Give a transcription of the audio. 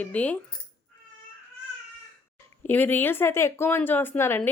ఇవి రీల్స్ అయితే ఎక్కువ మంది చూస్తున్నారండి.